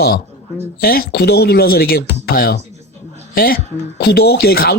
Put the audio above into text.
예? 구독 눌러서 이렇게 봐요. 예? 구독 여기 가운데.